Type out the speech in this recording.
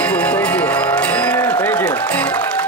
Thank you. Thank you.